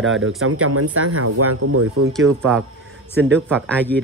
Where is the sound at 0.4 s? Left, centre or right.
Right.